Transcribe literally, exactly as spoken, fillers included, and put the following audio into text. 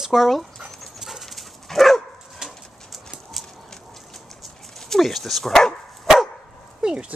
Squirrel? Where's the squirrel? Where's the